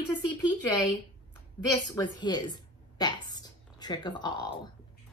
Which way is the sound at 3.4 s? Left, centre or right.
Centre.